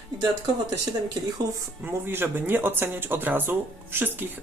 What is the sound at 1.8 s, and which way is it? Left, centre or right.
A woman's voice, right.